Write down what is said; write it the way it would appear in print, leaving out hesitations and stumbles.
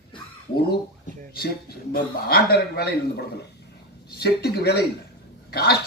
ஒரு set art director வேலை இல்லை இந்த படத்தில், செட்டுக்கு வேலை இல்லை, காஸ்ட்.